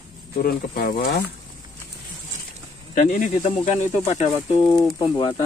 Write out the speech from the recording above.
Turun ke bawah. Dan ini ditemukan itu pada waktu pembuatan.